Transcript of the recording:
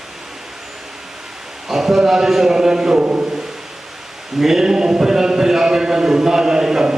అర్ధనారీశ్వర్ అన్నట్లు మేము 30, 40, 50 మంది ఉన్నా కానీ.